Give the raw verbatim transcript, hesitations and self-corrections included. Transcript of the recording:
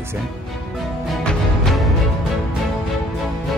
Ise.